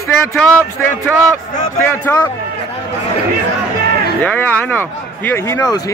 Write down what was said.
Stand up, stand up, stand up. Yeah, I know. He knows. He